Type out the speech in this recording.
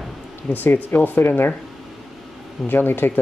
You can see it'll fit in there. And gently take